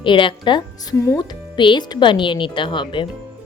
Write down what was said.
এর একটা smooth paste বানিয়ে নিতে হবে।